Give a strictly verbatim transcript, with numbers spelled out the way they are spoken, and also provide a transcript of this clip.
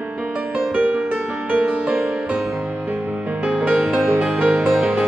(no speech)